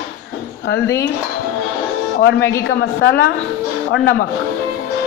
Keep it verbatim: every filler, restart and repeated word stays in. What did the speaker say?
हल्दी और मैगी का मसाला और नमक।